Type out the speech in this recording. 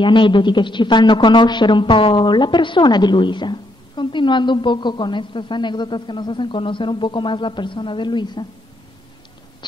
Aneddoti che ci fanno conoscere un po' la persona di Luisa. Continuando un poco con estas anécdotas que nos hacen conocer un poco más la persona de Luisa.